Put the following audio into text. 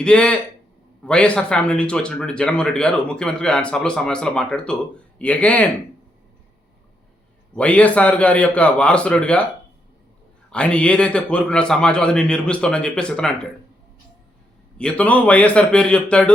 ఇదే వైఎస్ఆర్ ఫ్యామిలీ నుంచి వచ్చినటువంటి జగన్మోహన్ రెడ్డి గారు ముఖ్యమంత్రిగా ఆయన సభలో సమావేశంలో మాట్లాడుతూ అగైన్ వైఎస్ఆర్ గారి యొక్క వారసుడిగా ఆయన ఏదైతే కోరుకున్నారో సమాజం అది నేను నిర్మిస్తానని చెప్పేసి ఇతను అంటాడు. ఇతను వైఎస్ఆర్ పేరు చెప్తాడు.